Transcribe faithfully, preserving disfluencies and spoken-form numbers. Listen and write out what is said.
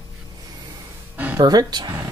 Perfect.